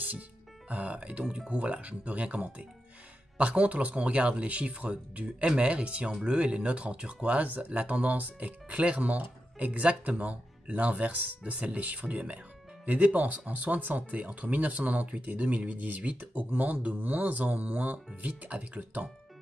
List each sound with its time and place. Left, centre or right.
0.7 s speech: right
1.2 s speech: centre
1.5 s speech: right